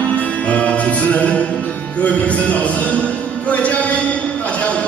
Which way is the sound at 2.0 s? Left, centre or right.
Left.